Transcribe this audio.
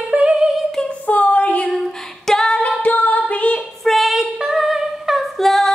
Waiting for you, darling, don't be afraid. I have love.